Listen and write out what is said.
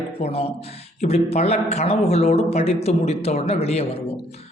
போகணும், இப்படி பல கனவுகளோடு படித்து முடித்த உடனே வெளியே வருவோம்.